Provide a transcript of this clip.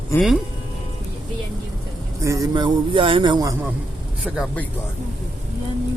ဟမ် VN ယူဆို အေးမဟိုပြရင်လည်းဟိုမှာစက်ကပိတ်သွားတယ်။